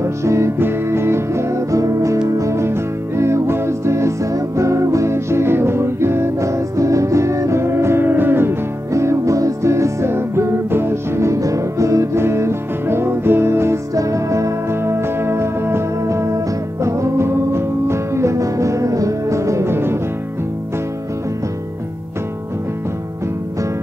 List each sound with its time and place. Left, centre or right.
0.0 s music: right
8.9 s music: right
13.9 s music: right